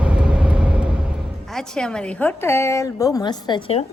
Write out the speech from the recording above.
આ છે અમારી હોટેલ, બહુ મસ્ત છે.